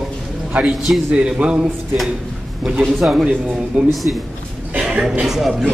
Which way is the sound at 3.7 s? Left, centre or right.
Centre.